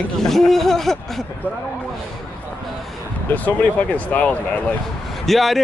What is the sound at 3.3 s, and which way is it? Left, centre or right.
Speech, left.